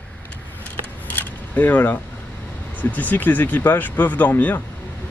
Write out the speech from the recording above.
Et voilà, c'est ici que les équipages peuvent dormir.